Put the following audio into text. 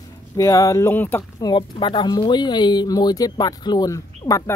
វាលងទឹកងាប់បាត់អស់មួយហើយមួយទៀតបាត់ខ្លួនបាត់។